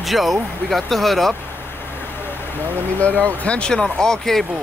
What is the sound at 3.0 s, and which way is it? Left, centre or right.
Speech, left.